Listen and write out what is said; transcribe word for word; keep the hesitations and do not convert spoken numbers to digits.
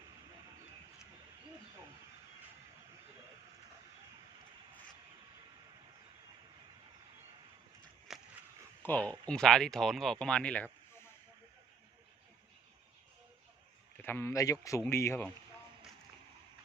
ก็องศาที่ถอนก็ประมาณนี้แหละครับ จะทำได้ยกสูงดีครับผม